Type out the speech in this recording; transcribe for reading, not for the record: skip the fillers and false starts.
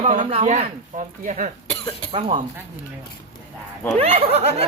เว้านำลาวนั่น หอมเปีย ป้าหอม บ่